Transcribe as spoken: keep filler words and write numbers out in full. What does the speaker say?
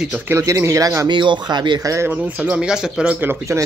Que lo tiene mi gran amigo Javier. Javier, le mando un saludo, amigazo. Espero que los pichones